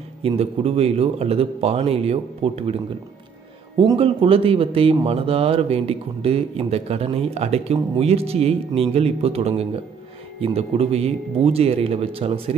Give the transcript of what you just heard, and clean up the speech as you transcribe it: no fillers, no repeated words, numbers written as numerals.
இந்த குடுவையிலோ அல்லது பானையிலையோ போட்டு விடுங்கள். உங்கள் குலதெய்வத்தை மனதார வேண்டிக் கொண்டு இந்த கடனை அடைக்கும் முயற்சியை நீங்கள் இப்போ தொடங்குங்க. இந்த குடுவையை பூஜை அறையில் வச்சாலும் சரி,